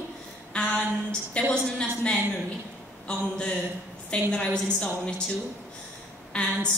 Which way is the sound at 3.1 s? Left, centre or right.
Centre.